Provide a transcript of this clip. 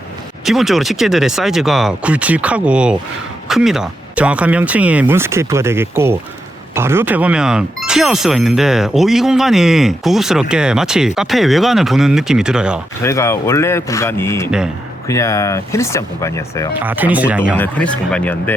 기본적으로 식재들의 사이즈가 굵직하고 큽니다. 정확한 명칭이 문스케이프가 되겠고, 바로 옆에 보면 tea house가 있는데 이 공간이 고급스럽게 마치 카페의 외관을 보는 느낌이 들어요. 저희가 원래 공간이 그냥 테니스장 공간이었어요. 아, 테니스장이요? 아무것도 없는 테니스 공간이었는데.